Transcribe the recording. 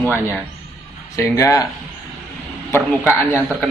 Semuanya, sehingga permukaan yang terkena.